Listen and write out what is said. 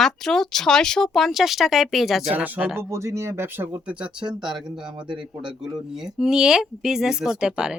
মাত্র 650 টাকায় পেয়ে যাচ্ছেন আপনারা। যারা স্বল্প পুঁজি নিয়ে ব্যবসা করতে চাচ্ছেন তারা কিন্তু আমাদের এই প্রোডাক্টগুলো নিয়ে বিজনেস করতে পারেন।